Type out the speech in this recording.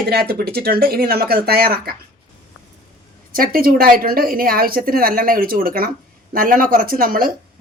ഇതിനകത്ത് പിടിച്ചിട്ടുണ്ട്. ഇനി നമുക്കത് തയ്യാറാക്കാം. ചട്ടി ചൂടായിട്ടുണ്ട്. ഇനി ആവശ്യത്തിന് നല്ലെണ്ണ ഒഴിച്ചു കൊടുക്കണം. നല്ലെണ്ണ കുറച്ച് നമ്മൾ